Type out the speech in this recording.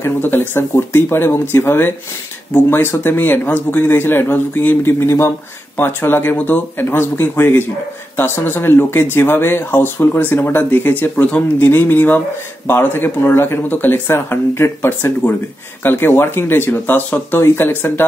মতো কালেকশন করতেই পারে। এবং যেভাবে বুকমাই শোতে আমি অ্যাডভান্স বুকিং দেখেছিলাম, advance booking minimum 5-6 লাখের মতো অ্যাডভান্স বুকিং হয়ে গেছিল। তার সঙ্গে সঙ্গে লোকে যেভাবে হাউসফুল করে সিনেমাটা দেখেছে, প্রথম দিনেই মিনিমাম 12 থেকে 15 লাখের মতো কালেকশন 100% করবে। কালকে ওয়ার্কিং ডে ছিল, তার সত্ত্বেও এই কালেকশনটা।